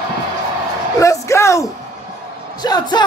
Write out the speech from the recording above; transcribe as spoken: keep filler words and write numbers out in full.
Let's go. Y'all talk.